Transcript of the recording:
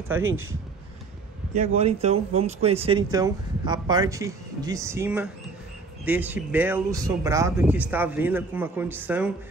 Tá, gente? E agora então, vamos conhecer então a parte de cima deste belo sobrado que está à venda com uma condição